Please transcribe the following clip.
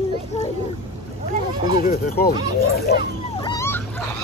They're calling.